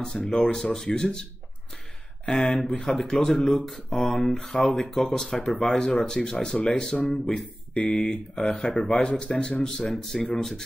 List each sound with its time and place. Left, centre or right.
0.0 s speech: left
2.2 s speech: centre; by 9.8 s left
9.8 s speech: centre